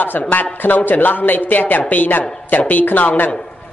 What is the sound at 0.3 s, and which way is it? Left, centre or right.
Speech, left.